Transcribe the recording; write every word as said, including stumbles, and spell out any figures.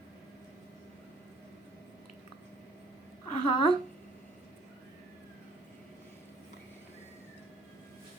Ага.